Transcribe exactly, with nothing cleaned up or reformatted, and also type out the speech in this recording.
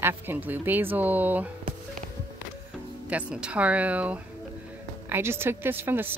African blue basil, got some taro. I just took this from the